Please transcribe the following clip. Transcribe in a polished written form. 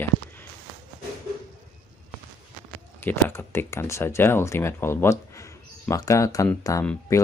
Ya. Kita ketikkan saja Ultimate Polbot, maka akan tampil